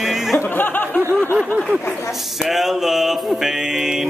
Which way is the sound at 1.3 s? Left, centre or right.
Right.